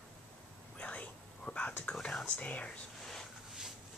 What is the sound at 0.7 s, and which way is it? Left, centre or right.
Whispering, left.